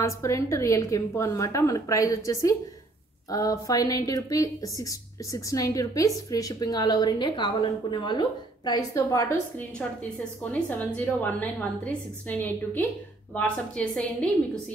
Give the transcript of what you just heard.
Transparent real కెంపు అనమాట. మనకి ప్రైస్ వచ్చేసి 590 rupees, 690 rupees, free shipping all over India. కావాలనుకునే వాళ్ళు ప్రైస్తో పాటు స్క్రీన్ షాట్ తీసేసుకొని 7019136982కి వాట్సాప్ చేసేయండి. మీకు.